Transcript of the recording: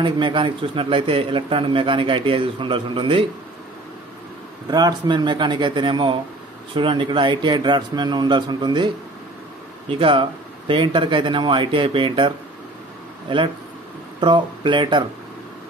Mechanic చూసినట్లయితే electronic mechanic ITI చూసుకుంటాల్సి ఉంటుంది. Draughtsmen mechanic అయితేనేమో చూడండి ఇక్కడ ఐటీఐ డ్రాట్స్మెన్ ఉండాల్సి ఉంటుంది. ఇక పెయింటర్కి అయితేనేమో ఐటీఐ పెయింటర్, ఎలక్ట్రోప్లేటర్.